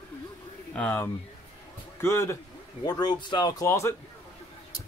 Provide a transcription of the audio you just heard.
Good wardrobe style closet.